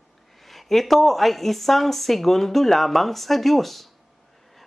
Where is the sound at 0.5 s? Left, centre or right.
Centre.